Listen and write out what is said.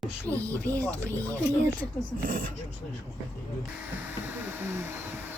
Привет, привет.